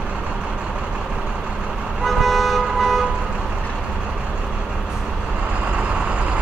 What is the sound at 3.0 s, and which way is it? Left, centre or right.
Vehicle, right.